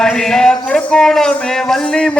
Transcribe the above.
குருகூலமே Valli.